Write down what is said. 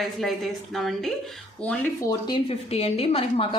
ప్రైస్లో అయితే ఇస్తున్నామండి. ఓన్లీ 1450 అండి. మనకి మకా.